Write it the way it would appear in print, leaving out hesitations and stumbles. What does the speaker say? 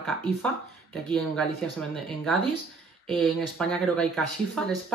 IFA, que aquí en Galicia se vende en Gadis. En España creo que hay Caxifa.